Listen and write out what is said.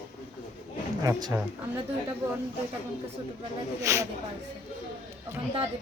আচ্ছা। আমরা দুইটা বোন, দুইটা বোনকে ছোটবেলা থেকে দাদি পালছে। এখন দাদি।